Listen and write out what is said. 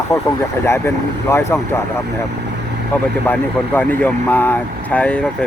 คตคงจะขยายเป็น100ช่องจอดแล้วครับนะครับ เพราะปัจจุบันนี้คนก็นิยมมาใช้รถไฟ